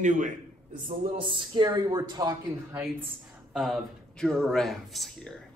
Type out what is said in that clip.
Knew it. It's a little scary. We're talking heights of giraffes here.